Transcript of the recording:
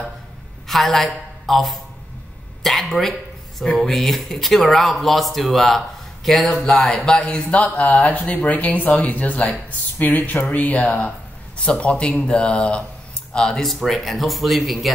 highlight of that break. So we give a round of applause to Kenneth Lai, but he's not actually breaking, so he's just like spiritually supporting the this break, and hopefully we can get.